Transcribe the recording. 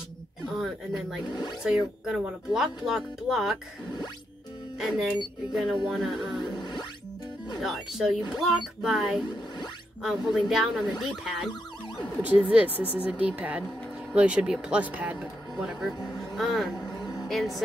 And then like, so you're gonna want to block, block, block, and then you're gonna want to dodge. So you block by holding down on the D-pad, which is this. This is a D-pad. Really should be a plus pad, but whatever. And so.